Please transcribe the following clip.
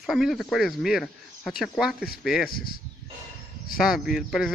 Família da quaresmeira, ela tinha 4 espécies, sabe?